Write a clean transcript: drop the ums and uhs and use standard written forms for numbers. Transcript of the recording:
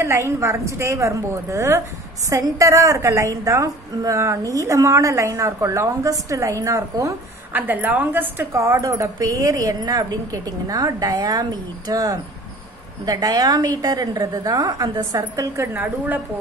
Line வரைஞ்சிட்டே வரும்போது சென்டராக இருக்க லைன் தான் நீளமான லைனாக இருக்கும், லாங்கஸ்ட் லைனாக இருக்கும். அந்த லாங்கஸ்ட் கார்டோட பேர் என்ன அப்படின்னு கேட்டிங்கன்னா டயாமீட்டர். இந்த டயாமீட்டர்ன்றது தான் அந்த சர்க்கிள்க்கு நடுவில்.